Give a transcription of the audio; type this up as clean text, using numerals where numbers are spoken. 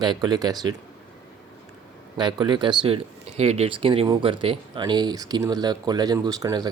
Glycolic acid. Glycolic acid हे dead skin remove करते आणि स्किनमधला कोलॅजन बूस्ट करण्याचं.